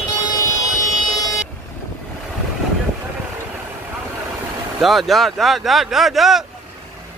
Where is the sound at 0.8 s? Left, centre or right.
Left.